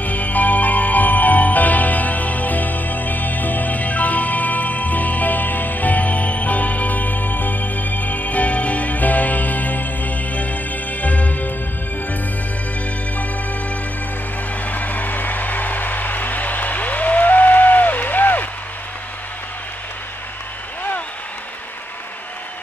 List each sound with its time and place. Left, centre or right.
0.0 s music: left
13.2 s music: left